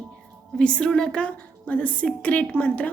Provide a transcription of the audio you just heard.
विसरू नका. माझा सिक्रेट मंत्र.